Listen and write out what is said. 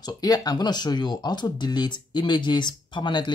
So here I'm going to show you how to delete images permanently.